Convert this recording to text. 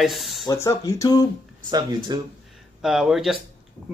What's up, YouTube? What's up, YouTube? We're just